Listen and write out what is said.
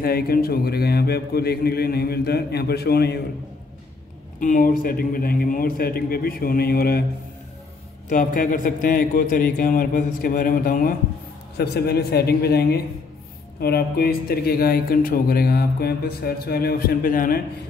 Icon show करेगा। यहाँ पे आपको देखने के लिए नहीं मिलता, यहाँ पर शो नहीं हो रहा। मोर सेटिंग पे जाएंगे, मोर सेटिंग पे भी शो नहीं हो रहा है। तो आप क्या कर सकते हैं, एक और तरीका है हमारे पास, उसके बारे में बताऊंगा। सबसे पहले सेटिंग पे जाएंगे और आपको इस तरीके का आइकन शो करेगा। आपको यहाँ पर सर्च वाले ऑप्शन पे जाना है।